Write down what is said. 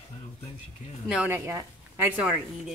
I don't think she can. No, not yet. I just don't want her to eat it.